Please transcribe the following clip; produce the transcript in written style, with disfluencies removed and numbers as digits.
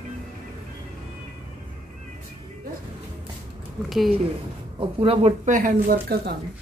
Okay. और पूरा would पे हैंड वर्क का काम है।